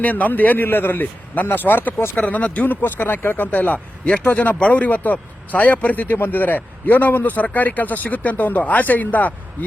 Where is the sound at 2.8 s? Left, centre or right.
Left.